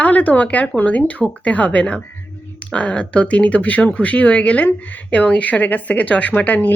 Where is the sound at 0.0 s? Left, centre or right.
Left.